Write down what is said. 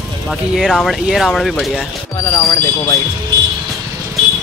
बाकी ये रावण भी बढ़िया है। ये वाला रावण देखो भाई।